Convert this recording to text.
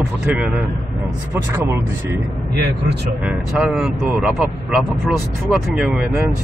보태면은 그냥 스포츠카 몰듯이. 예, 그렇죠. 예, 차는 또 라파 플러스 2 같은 경우에는.